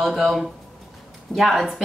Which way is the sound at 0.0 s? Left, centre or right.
Centre.